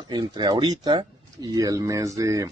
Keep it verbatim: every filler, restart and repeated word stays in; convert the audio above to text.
Entre ahorita y el mes de